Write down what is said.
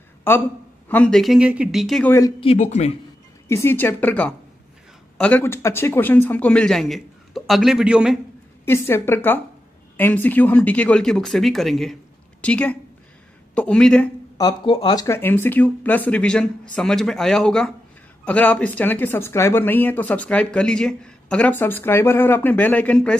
अब हम देखेंगे कि डीके गोयल की बुक में इसी चैप्टर का अगर कुछ अच्छे क्वेश्चंस हमको मिल जाएंगे तो अगले वीडियो में इस चैप्टर का एमसीक्यू हम डीके गोयल की बुक से भी करेंगे। ठीक है, तो उम्मीद है आपको आज का MCQ plus revision समझ में आया होगा। अगर आप इस चैनल के सब्सक्राइबर नहीं हैं तो सब्सक्राइब कर लीजिए। अगर आप सब्सक्राइबर हैं और आपने bell icon press